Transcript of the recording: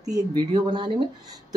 एक वीडियो बनाने में। तो।